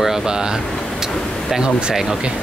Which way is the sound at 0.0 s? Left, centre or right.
Centre.